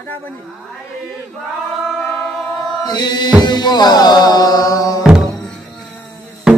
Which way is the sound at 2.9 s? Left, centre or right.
Left.